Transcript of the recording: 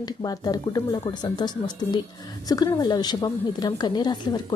ఇంటికి మారుతారు. కుటుంబంలో కూడా సంతోషం వస్తుంది. శుక్రుని వల్ల వృషభం, మిథునం, కన్యరాశుల వారికి.